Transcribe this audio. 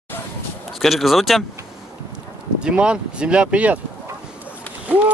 Скажи, как зовут тебя? Диман, земля, привет!